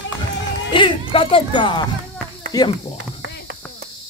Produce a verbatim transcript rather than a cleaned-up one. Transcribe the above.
Y la toca. Tiempo.